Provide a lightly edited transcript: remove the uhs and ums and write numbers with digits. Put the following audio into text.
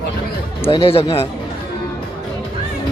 Đây nơi rừng hả?